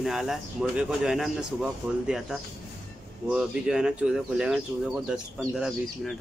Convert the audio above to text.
वाला है। मुर्गे को जो है ना हमने सुबह खोल दिया था, वो अभी जो है ना चूज़े खुले हुए हैं, चूज़े को 10 15 20 मिनट।